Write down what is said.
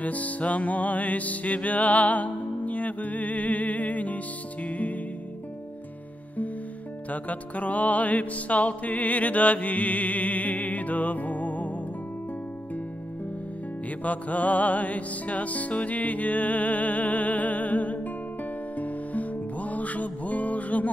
Самой себя не вынести, так открой псалтырь Давидову и покайся судье. Боже, Боже.